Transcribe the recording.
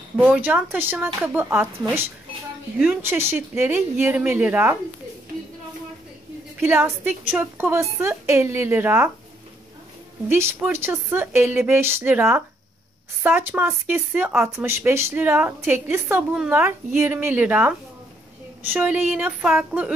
Borcam taşıma kabı 60, yün çeşitleri 20 lira. Plastik çöp kovası 50 lira. Diş fırçası 55 lira. Saç maskesi 65 lira. Tekli sabunlar 20 lira. Şöyle yine farklı